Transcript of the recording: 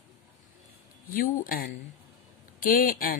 UN, KN.